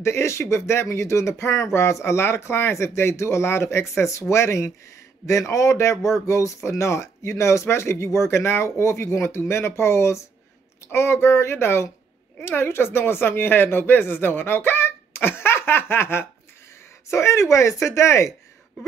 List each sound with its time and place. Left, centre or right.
0.0 s speech: left